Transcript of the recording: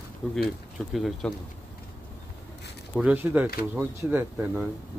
여기 적혀져 있잖아. 고려시대, 조선시대 때는.